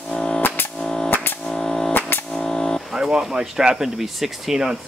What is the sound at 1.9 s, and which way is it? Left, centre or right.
Cap gun, left.